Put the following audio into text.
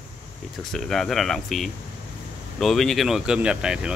Thì thực sự ra rất là lãng phí. Đối với những cái nồi cơm Nhật này thì nó